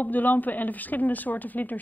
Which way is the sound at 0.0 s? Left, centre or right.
Left.